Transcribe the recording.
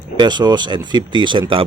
Pesos and 50 centavos.